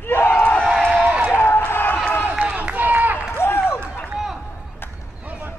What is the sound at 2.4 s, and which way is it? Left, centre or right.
Run, right.